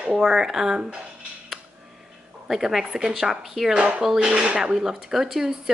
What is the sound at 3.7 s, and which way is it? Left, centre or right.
A woman's voice, centre.